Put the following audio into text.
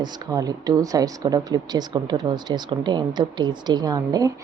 చేసుకోవాలి. Two sides కూడా flip చేసుకుంటూ రోస్ట్ చేసుకుంటే ఎంతో టేస్టీగా ఉండే.